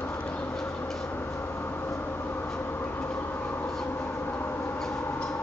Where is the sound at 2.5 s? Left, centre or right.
Left.